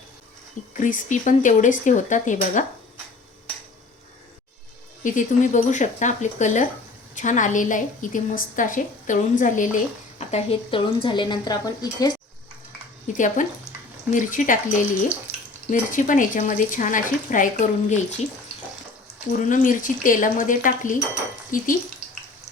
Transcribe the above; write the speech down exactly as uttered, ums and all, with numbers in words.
Crispy पण तेवढेच ते होतात. हे बघा, इथे तुम्ही बघू शकता आपले कलर छान आलेला आहे. इथे मस्त असे तळून झालेले. आता हे तळून झाल्यानंतर आपण इथेच इथे आपण मिरची टाकलेली आहे. मिरची पण याच्यामध्ये छान अशी फ्राय करून घ्यायची. पूर्ण मिरची तेलामध्ये टाकली की ती.